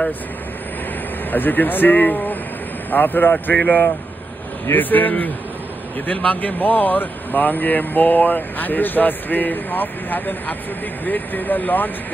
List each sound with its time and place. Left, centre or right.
1.3 s speech: left